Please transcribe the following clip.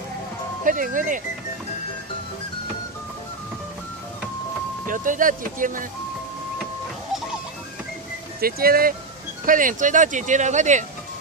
快点快点！有追到姐姐吗？姐姐嘞？快点追到姐姐了，快点！